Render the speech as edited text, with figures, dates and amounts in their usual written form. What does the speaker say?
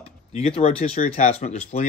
You get the rotisserie attachment. There's plenty